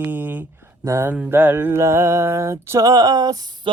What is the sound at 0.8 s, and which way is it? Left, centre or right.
Speech, right.